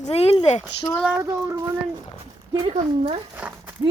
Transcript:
Değil de. Şuralarda ormanın geri kalanını.